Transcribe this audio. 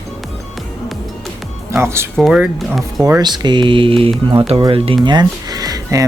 Oxford, of course, kay Motoworld din yan. Ayan,